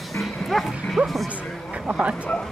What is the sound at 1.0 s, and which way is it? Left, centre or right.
Music, right.